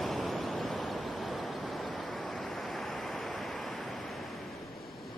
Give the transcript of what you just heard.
(no speech)